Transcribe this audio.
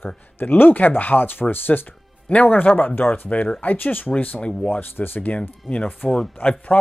That Luke had the hots for his sister. Now we're going to talk about Darth Vader. I just recently watched this again, you know, I've